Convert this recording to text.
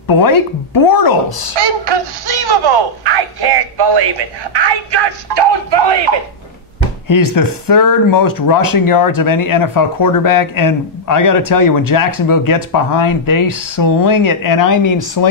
Blake Bortles. Inconceivable! I can't believe it. I just don't believe it. He's the third most rushing yards of any NFL quarterback, and I got to tell you, when Jacksonville gets behind, they sling it, and I mean sling.